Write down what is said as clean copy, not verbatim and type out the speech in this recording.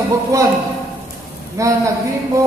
Butuan nga naghimo.